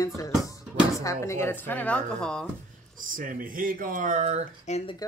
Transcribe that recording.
Just happen to get a ton of alcohol. Sammy Hagar. And the